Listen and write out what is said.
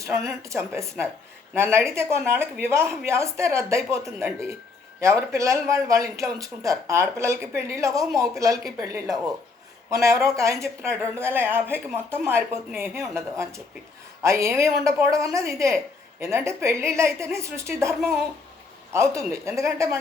ఉన్నట్టు చంపేస్తున్నారు. నన్ను అడిగితే కొన్నాళ్ళకి వివాహ వ్యవస్థ రద్దయిపోతుందండి. ఎవరి పిల్లల్ని వాళ్ళు వాళ్ళ ఇంట్లో ఉంచుకుంటారు. ఆడపిల్లలకి పెళ్ళిళ్ళు అవ్వవు, మగ పిల్లలకి పెళ్ళిళ్ళు అవ్వవు. మొన్న ఎవరో ఒక ఆయన చెప్తున్నాడు 2050కి మొత్తం మారిపోతుంది, ఏమీ ఉండదు అని చెప్పి. ఆ ఏమీ ఉండకపోవడం అన్నది ఇదే. ఎందుకంటే పెళ్ళిళ్ళు అయితేనే సృష్టి ధర్మం అవుతుంది. ఎందుకంటే.